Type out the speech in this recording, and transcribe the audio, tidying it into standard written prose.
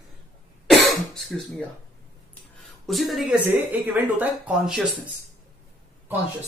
Excuse me. उसी तरीके से एक इवेंट होता है कॉन्शियसनेस।